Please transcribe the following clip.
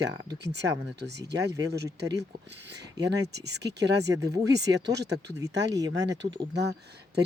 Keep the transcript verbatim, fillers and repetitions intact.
До кінця вони то з'їдять, вилежуть тарілку. Я навіть скільки раз я дивуюся, я теж так тут в Італії, у мене тут одна тарілка.